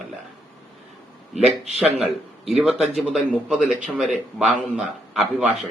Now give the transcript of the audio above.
ലക്ഷങ്ങൾ, 25 മുതൽ 30 ലക്ഷം വരെ വാങ്ങുന്ന അഭിഭാഷകർ.